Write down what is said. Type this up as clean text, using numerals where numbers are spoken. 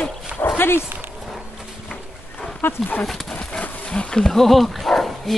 Tennis. Wat een pak. Klok.